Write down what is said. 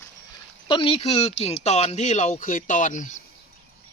ต้นนี้คือกิ่งตอนที่เราเคยตอน